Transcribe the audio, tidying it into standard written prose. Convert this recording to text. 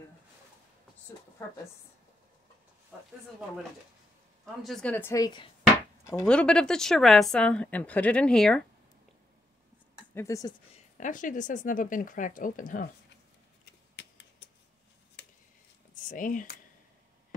Suit the purpose. But this is what I'm going to do. I'm just going to take a little bit of the Chiressa and put it in here. If this is, actually, this has never been cracked open, huh? Let's see.